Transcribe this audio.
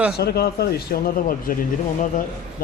Sarı kanatlar da işte onlar da var güzel indirim. Onlar da.